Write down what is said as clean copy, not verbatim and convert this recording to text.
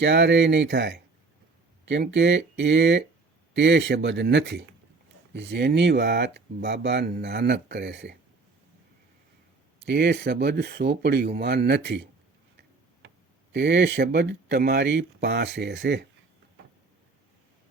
ક્યારેય નહીં થાય, કેમ કે એ તે શબ્દ નથી જેની વાત બાબા નાનક કરે છે. તે શબ્દ ચોપડીઓમાં નથી, તે શબ્દ તમારી પાસે છે.